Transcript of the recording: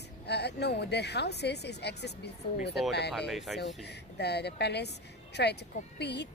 No, the houses is exist before the palace. So I see. The palace tried to copy.